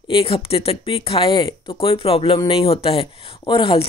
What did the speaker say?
एक हफ्ते तक भी खाए तो कोई प्रॉब्लम नहीं होता है। और हल्दी।